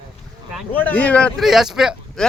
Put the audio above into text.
ನೀವು ಹೇಳ್ತೀರಿ SP.